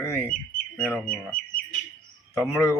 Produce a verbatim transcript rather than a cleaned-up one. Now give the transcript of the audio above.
నేను తమ్ముడు.